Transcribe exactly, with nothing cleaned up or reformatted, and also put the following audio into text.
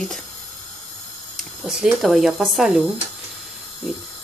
После этого я посолю.